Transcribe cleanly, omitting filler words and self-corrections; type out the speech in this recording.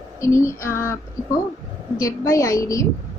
ഇനി ഇപ്പോൾ get by ഐഡിയും.